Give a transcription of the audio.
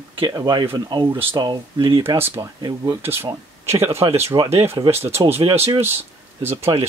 Get away with an older style linear power supply. It will work just fine. Check out the playlist right there for the rest of the tools video series. There's a playlist